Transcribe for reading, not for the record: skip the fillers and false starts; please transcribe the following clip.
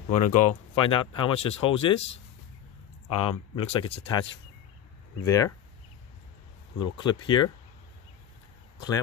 Want to go find out how much this hose is. It looks like it's attached there. A little clip here. Clamp.